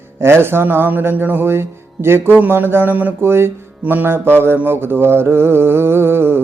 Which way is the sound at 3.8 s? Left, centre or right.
Right.